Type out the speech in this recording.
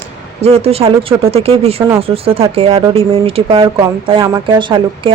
যেহেতু শালুক ছোট থেকেই ভীষণ অসুস্থ থাকে আর ওর ইমিউনিটি পাওয়ার কম, তাই আমাকে আর শালুককে